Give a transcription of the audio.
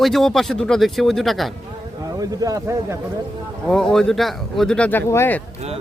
ওই যে ও পাশে দুটো দেখছি, ওই দুটা কার? ওই দুটো আছে। ও ওই দুটা জাকু ভাইয়ের।